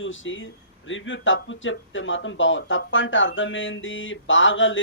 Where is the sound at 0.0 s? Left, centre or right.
Left.